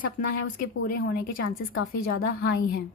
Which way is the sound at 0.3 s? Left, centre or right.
Left.